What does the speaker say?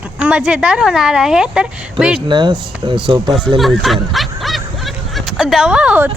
मजेदार होणार आहे. तर प्रश्न सोपा असलेला विचार. दवा हो.